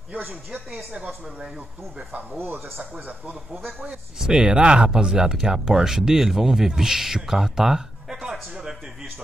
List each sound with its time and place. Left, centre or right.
2.3 s speech: right
2.8 s speech: right
4.2 s speech: right